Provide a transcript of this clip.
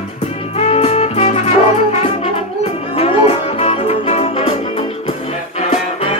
(no speech)